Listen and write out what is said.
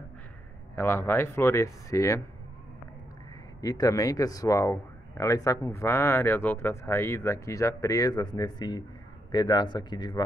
Ela vai florescer. E também, pessoal, ela está com várias outras raízes aqui já presas nesse pedaço aqui de